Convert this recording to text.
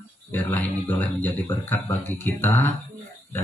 Biarlah ini boleh menjadi berkat bagi kita.